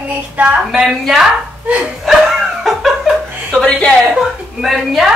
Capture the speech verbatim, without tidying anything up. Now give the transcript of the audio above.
Νύχτα. Με μια. Το βρήκε. Με μια.